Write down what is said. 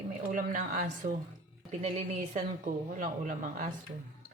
May ulam na ang aso. Pinalinisan ko, walang ulam ang aso.